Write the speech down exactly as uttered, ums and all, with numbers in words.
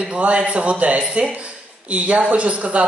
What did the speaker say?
Відбувається в Одесі. І я хочу сказати,